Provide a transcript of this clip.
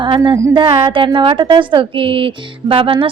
आनंद हा त्यांना वाटत असतो की बाबांना.